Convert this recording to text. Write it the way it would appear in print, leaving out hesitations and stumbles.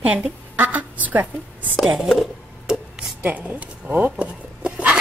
Pandy, Scruffy, stay, stay. Oh boy.